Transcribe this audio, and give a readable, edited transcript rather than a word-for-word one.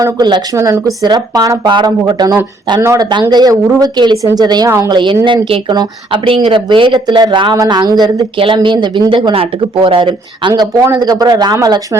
ராமனுக்கும் லக்ஷ்மணனுக்கும் சிறப்பான பாடம் புகட்டணும், தன்னோட தங்கைய உருவக்கேலி செஞ்சதையும் அவங்கள என்னன்னு கேட்கணும் அப்படிங்கிற வேகத்துல ராமன் அங்கிருந்து கிளம்பி இந்த விந்தகு நாட்டுக்கு போறாரு. அங்க போனதுக்கு அப்புறம் ராம லக்ஷ்மண